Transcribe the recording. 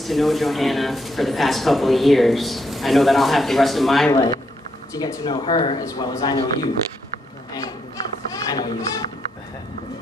To know Johanna for the past couple of years, I know that I'll have the rest of my life to get to know her as well as I know you. And I know you.